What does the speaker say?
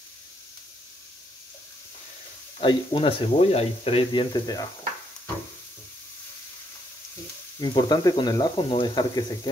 Hay una cebolla y 3 dientes de ajo. Importante con el ajo no dejar que se queme.